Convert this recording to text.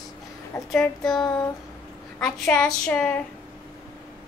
A turtle, a treasure.